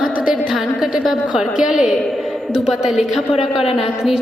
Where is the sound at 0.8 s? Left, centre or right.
Centre.